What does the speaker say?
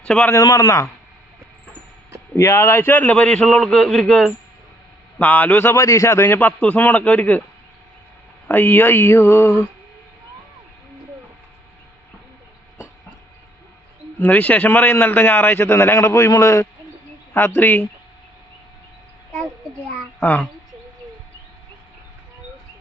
പക്ഷെ പറഞ്ഞത് മറന്നാ? വ്യാഴാഴ്ച അല്ലേ പരീക്ഷ ഉള്ളവൾക്ക്? ഇവർക്ക് 4 ദിവസം പരീക്ഷ, അത് കഴിഞ്ഞ് 10 ദിവസം മുടക്കം ഇവർക്ക്. അയ്യോ അയ്യോ. എന്നാ വിശേഷം പറയും. ഇന്നലത്തെ ഞായറാഴ്ചത്തെ ഇന്നലെ അങ്ങോട്ട് പോയി മോള് രാത്രി? ആ.